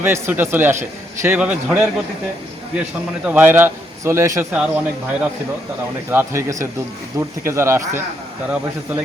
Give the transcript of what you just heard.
ছুটে চলে আসে, সেইভাবে ঝড়ের গতিতে প্রিয় সম্মানিত ভাইরা চলে এসেছে। আরও অনেক ভাইরা ছিল, তারা অনেক রাত হয়ে গেছে, দূর থেকে যারা আসছে তারা অবশ্যই চলে।